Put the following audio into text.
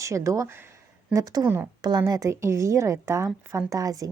До Нептуну, планети віри та фантазій.